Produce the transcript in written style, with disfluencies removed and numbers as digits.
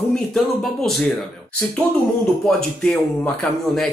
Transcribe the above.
Vomitando baboseira, meu. Se todo mundo pode ter uma caminhonete